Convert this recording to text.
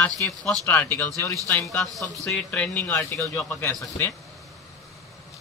आज के first article से और इस टाइम का सबसे ट्रेंडिंग आर्टिकल जो आप कह सकते हैं।